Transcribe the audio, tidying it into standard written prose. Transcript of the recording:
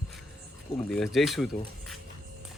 કોઈક દિવસ જઈશું તો.